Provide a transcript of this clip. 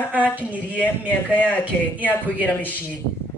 Akinyirie mĩaka yake ya kwĩgĩra mĩciĩ.